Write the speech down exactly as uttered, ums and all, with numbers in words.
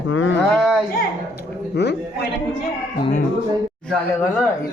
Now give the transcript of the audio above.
হুম হুম।